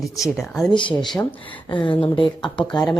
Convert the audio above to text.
തിരിച്ചിടുക. അതിനുശേഷം നമ്മുടെ അപ്പക്കാരം.